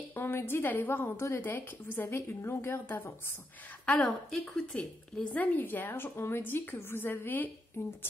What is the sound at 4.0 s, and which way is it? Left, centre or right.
A woman's voice, centre.